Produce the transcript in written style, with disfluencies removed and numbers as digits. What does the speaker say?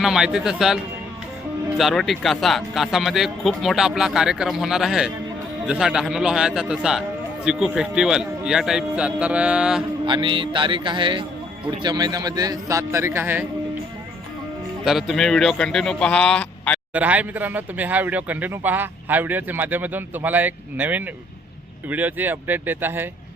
माहितीच असाल, चारवटी कासामध्ये खूप मोठा आपला कार्यक्रम होणार आहे. जसा डहाणूला व्हायचा तसा चिकू फेस्टिवल या टाईपचा. तर आणि तारीख आहे पुढच्या महिन्यामध्ये 7 तारीख आहे. तर तुम्ही व्हिडिओ कंटिन्यू पहा. तर हाय मित्रांनो, तुम्ही हा व्हिडिओ कंटिन्यू पहा. हा व्हिडिओच्या माध्यमातून तुम्हाला एक नवीन व्हिडिओची अपडेट देत आहे.